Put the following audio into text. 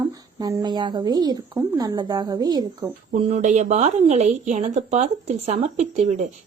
நன்மையாகவே இருக்கும், நல்லதாகவே இருக்கும். உன்னுடைய பாரங்களை எனது பாதத்தில் சமர்ப்பித்துவிடு.